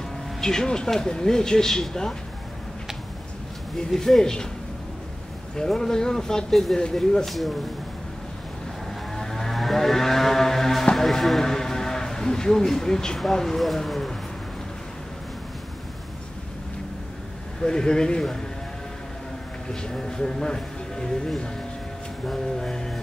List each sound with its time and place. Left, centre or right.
0.4 s speech: centre
3.7 s speech: centre
5.7 s speech: centre
7.2 s speech: centre
9.1 s vehicle: centre
13.2 s speech: centre
17.6 s speech: centre
19.7 s speech: centre
22.3 s speech: centre